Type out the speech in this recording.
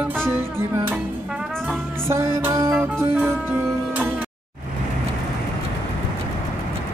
Shaking hands, sign out to you too.